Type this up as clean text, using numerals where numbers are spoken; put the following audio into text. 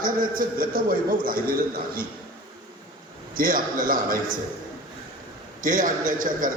कारखान्याचं गतवैभव राहिलेलं नाही, ते आपल्याला आणायचं. ते आणण्याच्या करता.